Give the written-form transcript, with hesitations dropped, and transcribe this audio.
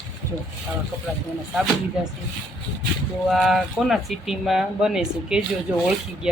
જો આવા કપડાં ધોવાના સાબુ લીધા છે. તો આ કોના સિટીમાં બને છે કેજો, જો ઓળખી ગયા.